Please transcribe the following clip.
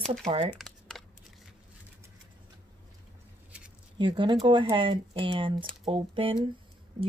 Apart. You're going to go ahead and open.